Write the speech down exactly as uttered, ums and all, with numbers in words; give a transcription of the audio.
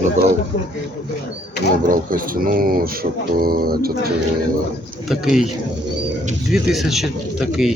Набрал, набрал Костяну, щоб этот, э, Такий дві тисячі, такий.